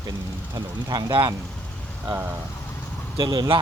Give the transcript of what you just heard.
เป็นถนนทางด้าน เจริญราษฎร์